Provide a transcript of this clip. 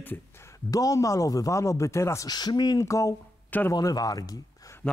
Domalowywano by teraz szminką czerwone wargi.